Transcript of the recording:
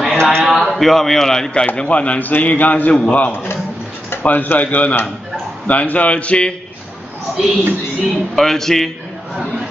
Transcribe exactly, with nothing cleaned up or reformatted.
没来啊。六号没有来，你改成换男生，因为刚刚是五号嘛，换帅哥男，男生二十七，二十七。